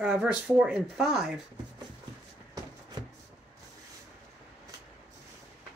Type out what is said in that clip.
Verse 4 and 5.